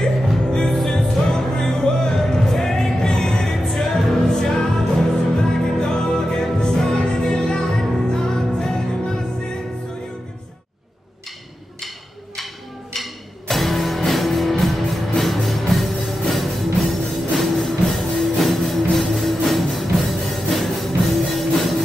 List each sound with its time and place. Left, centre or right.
0.5 s music: left
5.8 s music: left
12.9 s music: centre